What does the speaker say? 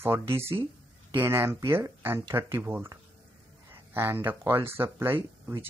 For DC 10 ampere and 30 volt, and the coil supply which